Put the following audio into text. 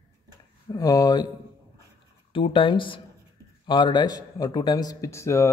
2 times R dash or 2 times pitch.